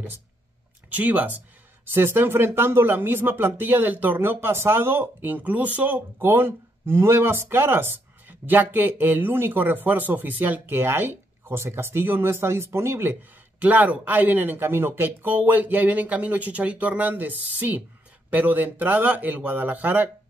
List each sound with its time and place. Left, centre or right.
0.8 s speech: right